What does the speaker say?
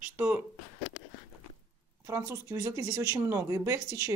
Что французские узелки здесь очень много. И бэкстичи,